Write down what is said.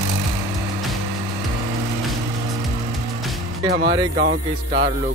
ये हमारे गांव के स्टार लोग।